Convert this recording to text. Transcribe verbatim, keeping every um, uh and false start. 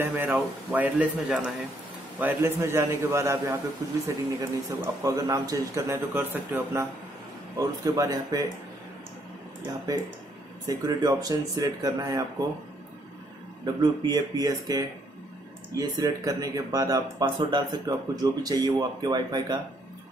हमें राउट वायरलेस में जाना है। वायरलेस में जाने के बाद आप यहाँ पे कुछ भी सेटिंग नहीं करनी, सब आपको अगर नाम चेंज करना है तो कर सकते हो अपना। और उसके बाद यहाँ पे यहाँ पे security option select करना है आपको, W P A P S K. ये सिलेक्ट करने के बाद आप पासवर्ड डाल सकते हो, आपको जो भी चाहिए वो आपके वाईफाई का।